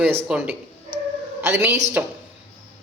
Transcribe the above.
వేసుకోండి, అది మీ ఇష్టం.